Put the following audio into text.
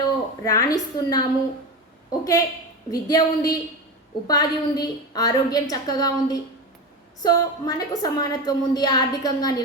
రాణిస్తున్నాము. Okay, విద్య ఉంది, ఉపాధి ఉంది, ఆరోగ్యం చక్కగా ఉంది. సో మనకు సమానత్వం ఉంది, ఆర్థికంగా.